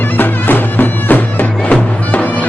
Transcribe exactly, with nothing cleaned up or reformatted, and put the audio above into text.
(no speech)